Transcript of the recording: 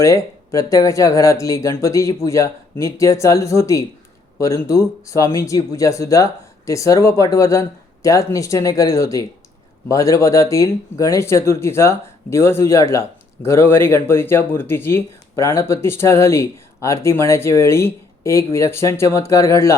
प्रत्येकाच्या घरातली गणपतीची पूजा नित्य चालूच होती, परंतु स्वामींची पूजासुद्धा ते सर्व पटवर्धन त्याच निष्ठेने करीत होते. भाद्रपदातील गणेश चतुर्थीचा दिवस उजाडला. घरोघरी गणपतीच्या मूर्तीची प्राणप्रतिष्ठा झाली. आरती म्हणायच्या वेळी एक विलक्षण चमत्कार घडला.